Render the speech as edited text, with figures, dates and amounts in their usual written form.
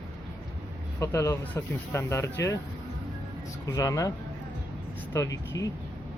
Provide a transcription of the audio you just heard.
Fotel o wysokim standardzie, skórzane, stoliki.